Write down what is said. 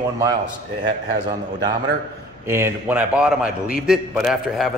Miles it has on the odometer. And when I bought them, I believed it, but after having